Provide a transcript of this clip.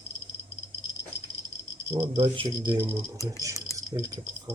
От датчик диму, до речі, скільки показує.